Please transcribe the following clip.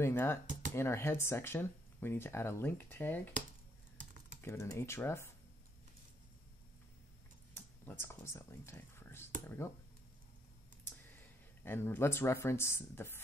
Doing that, in our head section, we need to add a link tag, give it an href. Let's close that link tag first. There we go. And let's reference the